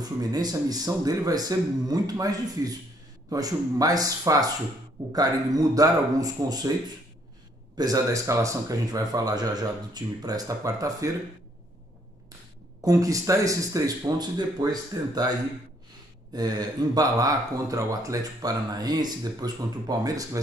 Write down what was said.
Fluminense, a missão dele vai ser muito mais difícil. Então acho mais fácil o Carille mudar alguns conceitos, apesar da escalação que a gente vai falar já já do time para esta quarta-feira, conquistar esses 3 pontos e depois tentar aí embalar contra o Atlético Paranaense, depois contra o Palmeiras, que vai